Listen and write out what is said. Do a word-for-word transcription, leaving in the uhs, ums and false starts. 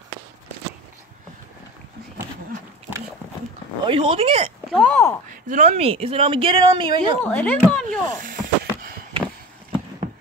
Are you holding it? Yeah. Is it on me? Is it on me? Get it on me right now. Yo, it is on you.